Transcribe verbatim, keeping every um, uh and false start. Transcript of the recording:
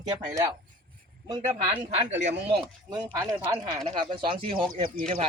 เก็บให้แล้ว มึงจะผ่านผ่านกระเหลี่ยมมึงมงมึงผ่านเดินผ่านหานะครับเป็นสองสี่หก F E ได้ผ่าน.